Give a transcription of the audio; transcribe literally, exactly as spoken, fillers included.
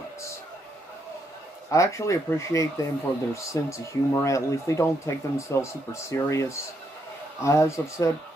I actually appreciate them for their sense of humor, at least. They don't take themselves super serious. As I've said